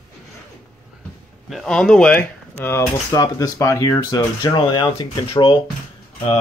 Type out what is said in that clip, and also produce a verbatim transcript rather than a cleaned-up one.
Now, on the way, uh, we'll stop at this spot here. So general announcing control. Uh,